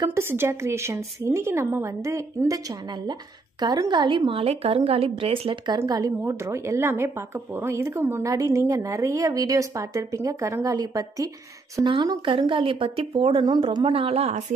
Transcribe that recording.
Welcome to Suja creations. இன்றைக்கி நம்ம வந்து இந்த சேனலில் கருங்காலி மாலை, கருங்காலி பிரேஸ்லெட், கருங்காலி மோதிரம் எல்லாமே பார்க்க போகிறோம். இதுக்கு முன்னாடி நீங்கள் நிறைய வீடியோஸ் பார்த்துருப்பீங்க கருங்காலி பற்றி. ஸோ நானும் கருங்காலியை பற்றி போடணும்னு ரொம்ப நாளாக ஆசையாக.